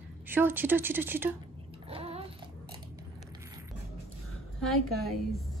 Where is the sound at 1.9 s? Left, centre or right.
Centre.